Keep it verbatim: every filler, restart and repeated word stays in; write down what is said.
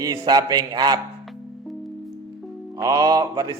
E shopping app. Ah,